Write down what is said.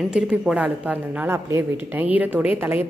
திருப்பி போட அலுப்பாக இருந்ததுனால அப்படியே விட்டுட்டேன். ஈரத்தோடய தலையை.